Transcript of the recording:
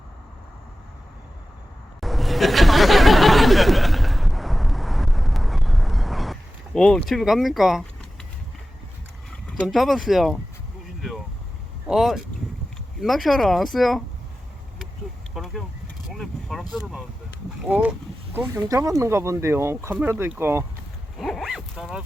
오, 집에 갑니까? 좀 잡았어요. 누구신데요? 어, 낚시하러 안 왔어요? 저 바람 그냥 동네 바람 쐬러 나왔는데. 어, 그거 좀 잡았는가 본데요. 카메라도 있고. 다.